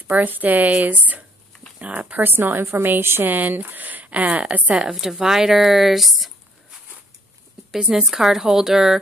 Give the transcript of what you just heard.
Birthdays, personal information, a set of dividers, business card holder.